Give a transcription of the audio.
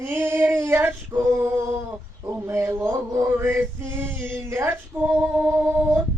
Подвір'ячко, у милого весіллячко.